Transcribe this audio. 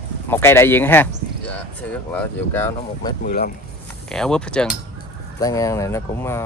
Một cây đại diện ha. Dạ, sẽ rất là chiều cao nó 1m15. Kẹo búp hết trơn. Tay ngang này nó cũng.